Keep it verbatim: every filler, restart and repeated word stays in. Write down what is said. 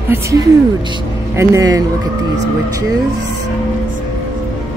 That's huge. And then look at these witches.